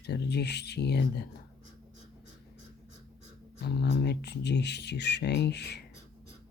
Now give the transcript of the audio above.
41. A mamy 36.